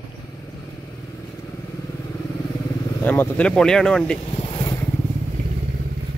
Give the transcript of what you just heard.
മൊത്തത്തിൽ പൊളിയാണ് വണ്ടി.